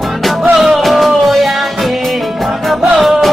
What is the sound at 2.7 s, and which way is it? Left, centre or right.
Music, centre.